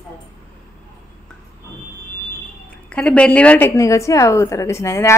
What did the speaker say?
ଖାଲି ବେଲିବାର ଟେକ୍ନିକ୍ ଅଛି, ଆଉ ତାର କିଛି ନାହିଁ।